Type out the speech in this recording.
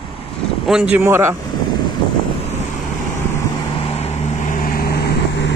Onde morar.